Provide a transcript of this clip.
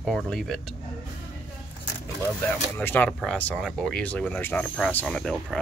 Or leave it. I love that one. There's not a price on it, but usually when there's not a price on it, they'll price.